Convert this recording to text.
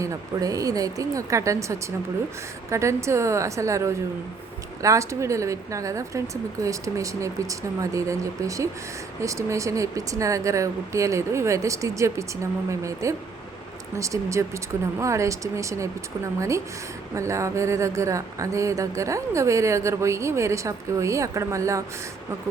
నేను అప్పుడే. ఇదైతే ఇంకా కర్టన్స్ వచ్చినప్పుడు, కర్టన్స్ అసలు ఆ రోజు లాస్ట్ వీడియోలో పెట్టినా కదా ఫ్రెండ్స్ మీకు, ఎస్టిమేషన్ వేయించినాము అది ఇది అని చెప్పేసి. ఎస్టిమేషన్ వేయించిన దగ్గర కుట్టియలేదు. ఇవైతే స్టిచ్ చేయించినాము మేమైతే, స్టిచ్ చేయించుకున్నాము. ఆడ ఎస్టిమేషన్ వేయించుకున్నాము. కానీ మళ్ళీ వేరే దగ్గర, అదే దగ్గర ఇంకా వేరే దగ్గర పోయి, వేరే షాప్కి పోయి అక్కడ మళ్ళీ మాకు.